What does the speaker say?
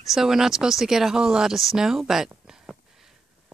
So we're not supposed to get a whole lot of snow, but